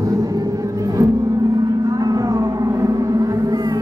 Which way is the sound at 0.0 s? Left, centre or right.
Right.